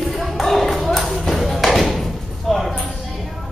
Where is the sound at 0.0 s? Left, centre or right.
Centre.